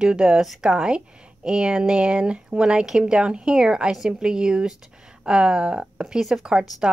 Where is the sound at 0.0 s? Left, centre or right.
Centre.